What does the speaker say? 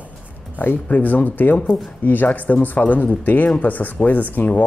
Aí, previsão do tempo, e já que estamos falando do tempo, essas coisas que envolvem